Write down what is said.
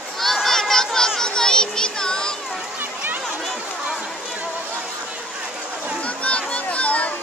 我和张哥哥一起走。哥哥，快过来。